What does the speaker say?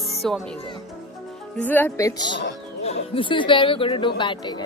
So amazing. This is our pitch. This is where we're going to do batting.